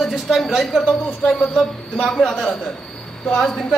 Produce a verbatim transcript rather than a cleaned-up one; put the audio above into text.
जिस time drive करता हूँ तो उस टाइम मतलब दिमाग में आता रहता है। तो आज दिन का।